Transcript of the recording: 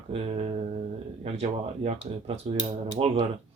Jak działa, jak pracuje rewolwer.